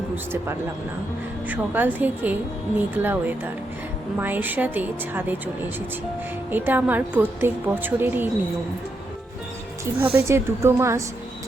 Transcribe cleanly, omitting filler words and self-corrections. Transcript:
বুঝতে পারলাম না। সকাল থেকে মেঘলা ওয়েদার, মায়ের সাথে ছাদে চলে এসেছি। এটা আমার প্রত্যেক বছরেরই নিয়ম। কিভাবে যে দুটো মাস।